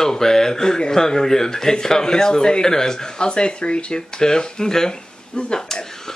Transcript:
So bad. Okay. I'm gonna get hate comments. Anyways. I'll say 3 too. Yeah, okay. It's not bad.